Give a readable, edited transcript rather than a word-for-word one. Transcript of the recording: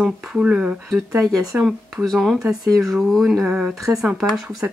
Ampoule de taille assez imposante, assez jaune, très sympa. Je trouve ça